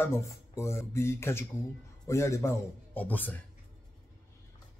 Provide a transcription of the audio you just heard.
Of Obi Ikechukwu Onyeriba Obuse.